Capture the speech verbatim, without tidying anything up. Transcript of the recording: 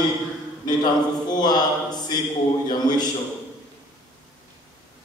Nitamfufua siku ya mwisho.